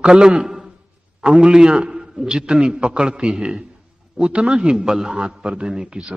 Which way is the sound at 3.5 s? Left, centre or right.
Centre.